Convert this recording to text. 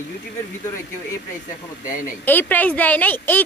ইউটিউবের ভিতরে কেউ এই প্রাইস এখনো দেয় নাই, এই প্রাইস দেয় নাই। এই।